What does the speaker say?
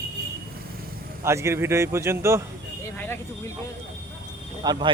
আজকের ভিডিও এই পর্যন্ত। এই ভাইরা কিছু বলবে? আর ভাই।